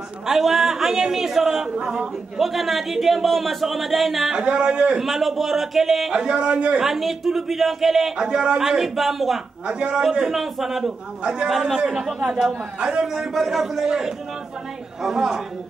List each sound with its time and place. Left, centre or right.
0.3 s a man's voice: centre
1.8 s a man's voice: centre
2.3 s a man's voice: centre
4.3 s a man's voice: centre
5.0 s a man's voice: centre
6.1 s a man's voice: centre
6.8 s a man's voice: centre
8.2 s a man's voice: centre
9.7 s a man's voice: centre
10.0 s a man's voice: centre
11.2 s a man's voice: centre